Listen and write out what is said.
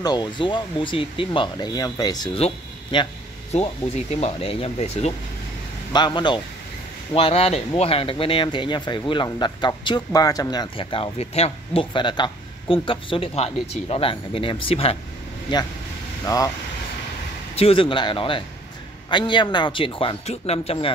Đồ rũa buji tiếp mở để anh em về sử dụng nha. Rũa buji tiếp mở để anh em về sử dụng. Ba món đồ. Ngoài ra để mua hàng được bên em thì anh em phải vui lòng đặt cọc trước 300.000 thẻ cào Viettel, buộc phải đặt cọc, cung cấp số điện thoại, địa chỉ rõ ràng để bên em ship hàng nha. Đó. Chưa dừng lại ở đó này. Anh em nào chuyển khoản trước 500.000.